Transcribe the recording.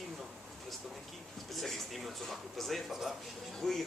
Представники, спеціалісти іменно цього напрямку ПЗФ, да, виїхали.